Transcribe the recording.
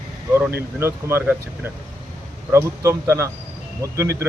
గౌరవనీయులు వినోద్ కుమార్ గారు చెప్పినట్టు ప్రభుత్వం తన మొద్దు నిద్ర.